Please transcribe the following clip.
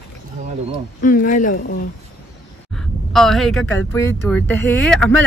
Ngai lo maw? Ngai lo aw. Aw hei ka kalpui tur te hi a hma.